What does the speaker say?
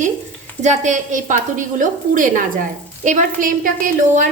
যাতে এই পাতুরিগুলো পুড়ে না যায়। এবার ফ্লেমটাকে লো আর